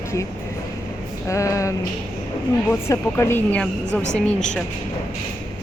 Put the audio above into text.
Ну, бо це покоління зовсім інше.